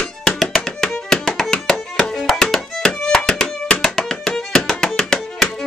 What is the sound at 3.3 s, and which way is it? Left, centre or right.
Music, centre.